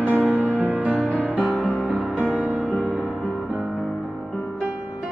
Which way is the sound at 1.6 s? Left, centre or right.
Centre.